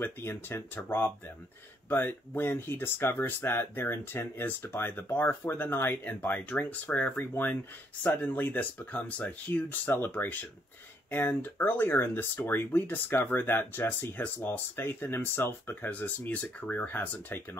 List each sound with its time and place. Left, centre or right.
0.0 s speech: left